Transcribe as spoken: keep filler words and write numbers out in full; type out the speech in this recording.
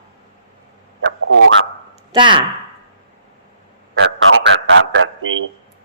จับคู่ครับ จ้า แปดสองแปดสามแปดสี่